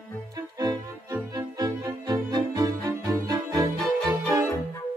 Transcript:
(no speech)